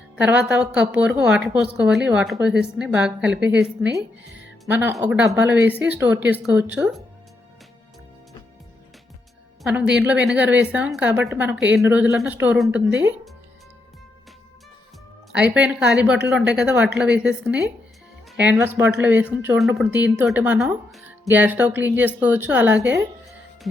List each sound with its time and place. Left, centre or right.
0.2 s a woman's voice: centre
4.2 s music: right
4.6 s speech: centre
9.6 s a woman's voice: centre
15.3 s a woman's voice: centre